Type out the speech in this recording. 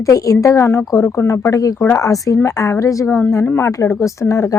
అయితే ఎంతగానో కోరుకున్నప్పటికీ కూడా ఆ సినిమా యావరేజ్గా ఉందని మాట్లాడుకొస్తున్నారు.